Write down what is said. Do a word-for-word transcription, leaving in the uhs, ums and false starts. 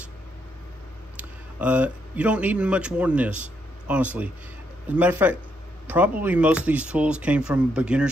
Uh, you don't need much more than this, honestly. As a matter of fact, probably most of these tools came from beginner.